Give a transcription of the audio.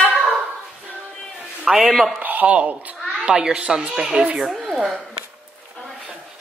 I am appalled by your son's behavior.